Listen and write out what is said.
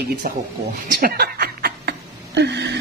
Ligid sa kuko.